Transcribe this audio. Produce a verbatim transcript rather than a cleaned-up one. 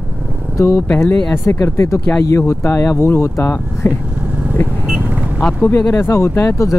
तो पहले ऐसे करते तो क्या ये होता या वो होता। आपको भी अगर ऐसा होता है तो।